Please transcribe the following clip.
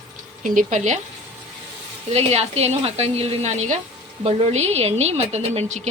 ಹಿಂಡಿ ಪಲ್ಯ. ಇದ್ರಾಗ ಜಾಸ್ತಿ ಏನೂ ಹಾಕಂಗಿಲ್ಲ ರೀ ನಾನೀಗ. ಬೆಳ್ಳುಳ್ಳಿ, ಎಣ್ಣೆ ಮತ್ತಂದ್ರೆ ಮೆಣ್ಸಿನ್ಕಾಯಿ.